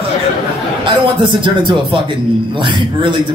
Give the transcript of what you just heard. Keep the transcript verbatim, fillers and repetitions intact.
I don't want this to turn into a fucking, like, really.